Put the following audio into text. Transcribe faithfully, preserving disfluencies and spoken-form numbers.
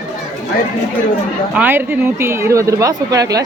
ஆயிரத்தி நூற்றி இருபது. ஆயிரத்தி நூற்றி இருபது ரூபா. சூப்பராக இருக்குல்ல?